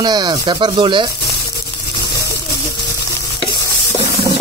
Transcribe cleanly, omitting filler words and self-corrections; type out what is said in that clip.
Pepper தூள்.